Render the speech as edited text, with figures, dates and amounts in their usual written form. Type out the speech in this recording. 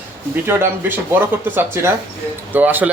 ভিডিওটা আমি বেশি বড় করতে চাচ্ছি না, তো আসলে।